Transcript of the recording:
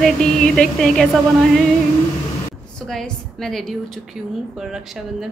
Ready, देखते हैं कैसा बना है। सो गाइस मैं रेडी हो चुकी हूँ फॉर रक्षाबंधन।